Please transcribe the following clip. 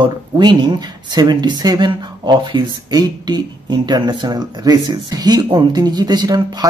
Winning 77 of his 80 international races. He won, তিনি জিতেছিলেন।